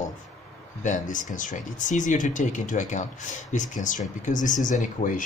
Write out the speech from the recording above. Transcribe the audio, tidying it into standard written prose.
Than this constraint. It's easier to take into account this constraint because this is an equation.